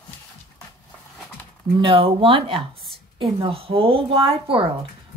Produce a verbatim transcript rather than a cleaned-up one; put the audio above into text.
No one else in the whole wide world.